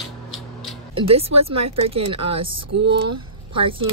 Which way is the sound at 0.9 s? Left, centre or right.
Centre.